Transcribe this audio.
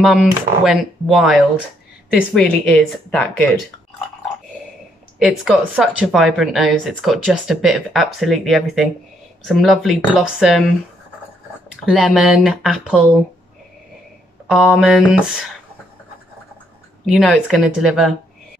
Mums went wild. This really is that good. It's got such a vibrant nose. It's got just a bit of absolutely everything. Some lovely blossom, lemon, apple, almonds. You know it's going to deliver.